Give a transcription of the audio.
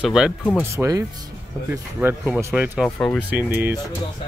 The red Puma Suedes? What these red Puma Suedes going for? We've seen these.